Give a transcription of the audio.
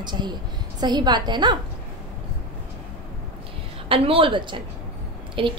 चाहिए। सही बात है ना? अनमोल वचन यानी।